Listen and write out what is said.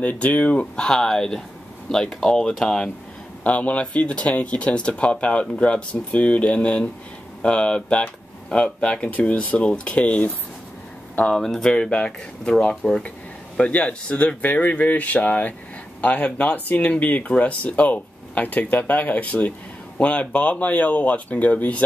They do hide, like, all the time. When I feed the tank, he tends to pop out and grab some food and then back into his little cave in the very back of the rockwork. But yeah, so they're very, very shy. I have not seen him be aggressive. Oh, I take that back, actually. When I bought my yellow Watchman goby, he's